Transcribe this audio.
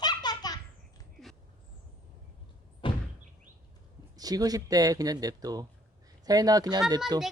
쉬고 싶대. 그냥 냅둬. 서연아, 그냥 냅둬.